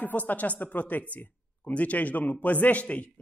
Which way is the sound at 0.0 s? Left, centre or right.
Left.